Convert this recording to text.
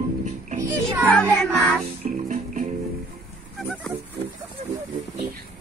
I problem masz.